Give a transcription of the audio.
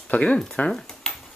Plug it in, turn it on.